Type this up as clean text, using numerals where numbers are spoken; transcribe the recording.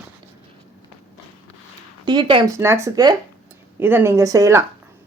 Tea time ஸ்நாக்ஸுக்கு இதை நீங்கள் செய்யலாம்.